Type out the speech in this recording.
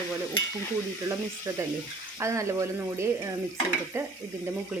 അതുപോലെ ഉപ്പും കൂടിയിട്ടുള്ള മിശ്രിതമല്ലേ, അത് നല്ലപോലെ ഒന്നുകൂടി മിക്സ് ചെയ്തിട്ട് ഇതിന്റെ മുകളിൽ.